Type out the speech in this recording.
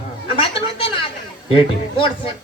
ఆ మధ్యలో ఉంటే నాది. ఏంటి? గోడ్సే.